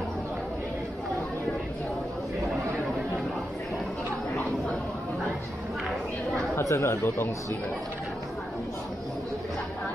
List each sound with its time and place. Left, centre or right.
6.6 s speech: left